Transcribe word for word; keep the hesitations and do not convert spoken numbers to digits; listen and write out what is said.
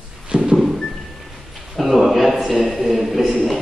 Allora, grazie eh, Presidente.